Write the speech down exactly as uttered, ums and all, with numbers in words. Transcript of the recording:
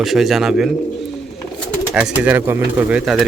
অবশ্যই জানাবেন। আজকে যারা কমেন্ট করবে তাদের।